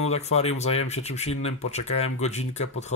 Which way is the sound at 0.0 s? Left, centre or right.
Centre.